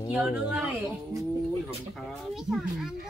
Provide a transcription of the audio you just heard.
เกี๊ยวด้วย โอ้ยขอบคุณครับ มีสองอัน